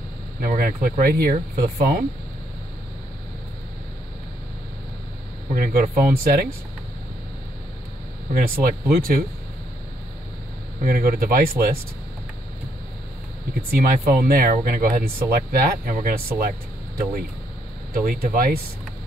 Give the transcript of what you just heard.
Now we're going to click right here for the phone. We're going to go to phone settings. We're going to select Bluetooth. We're going to go to device list. You can see my phone there. We're going to go ahead and select that, and we're going to select delete. Delete device.